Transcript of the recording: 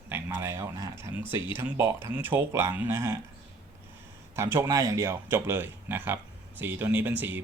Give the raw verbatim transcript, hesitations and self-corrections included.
แต่งมาแล้วนะฮะทั้งสีทั้งเบาะทั้งโช้คหลังนะฮะ ทำโช้คหน้าอย่างเดียวจบเลยนะครับ สีตัวนี้เป็นสี